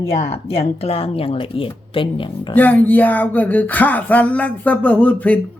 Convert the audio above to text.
หยาบอย่างกลางอย่างละเอียดเป็นอย่างไร อย่างยาวก็คือฆ่าสัตว์ลักทรัพย์ประพฤติผิด